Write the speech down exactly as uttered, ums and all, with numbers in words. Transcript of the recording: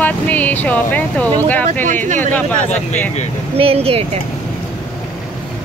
में ये शॉप है, तो अगर आपने लेनी है तो आप आ सकते हैं। मेन गेट है।